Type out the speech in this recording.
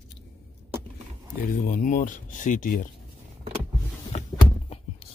There is one more seat here.